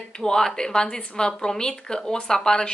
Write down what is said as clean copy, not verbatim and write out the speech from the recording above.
Toate. V-am zis, vă promit că o să apară.